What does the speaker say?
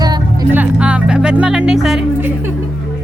ఇట్లా బతిమాలండి సరే.